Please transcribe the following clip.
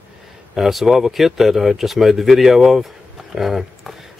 Survival kit that I just made the video of.